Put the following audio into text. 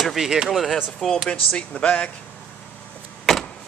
Vehicle. It has a full bench seat in the back.